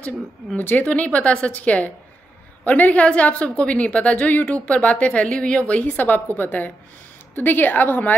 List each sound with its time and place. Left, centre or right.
0.6 s a woman's voice: left
5.8 s a woman's voice: left